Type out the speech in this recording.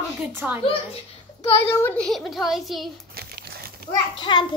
A good time here. Guys, I want to hypnotise you. We're at camp.